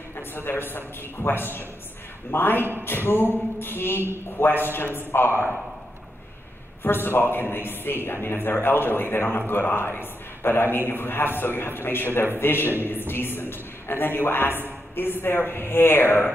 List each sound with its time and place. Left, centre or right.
0.1 s a man's voice: left
6.8 s a man's voice: left